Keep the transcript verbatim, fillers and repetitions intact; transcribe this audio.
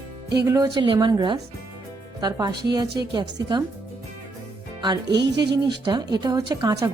এগুলো হচ্ছে লেমন গ্রাস, তার পাশেই আছে ক্যাপসিকাম। আর এই যে জিনিসটা, এটা হচ্ছে কাঁচা।